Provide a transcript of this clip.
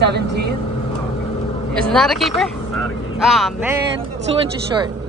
17. Isn't that a keeper? Not a keeper. Aw, man. 2 inches short.